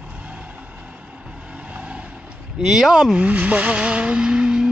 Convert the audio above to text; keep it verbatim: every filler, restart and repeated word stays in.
Yeah, man.